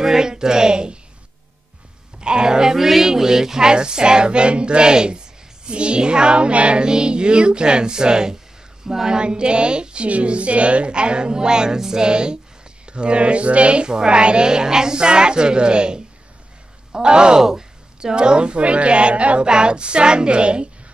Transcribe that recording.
Day. Every week has 7 days. See how many you can say. Monday, Tuesday, and Wednesday, Thursday, Friday, and Saturday. Oh, don't forget about Sunday.